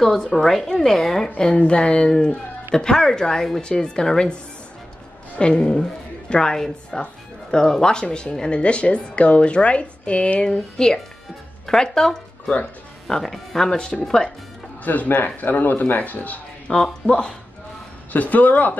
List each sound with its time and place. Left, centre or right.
0.0 s speech: centre
0.3 s speech: centre
1.5 s speech: left
5.4 s a woman's voice: left
10.5 s speech: centre
14.0 s speech: centre
14.9 s speech: left
16.7 s speech: left
18.1 s speech: left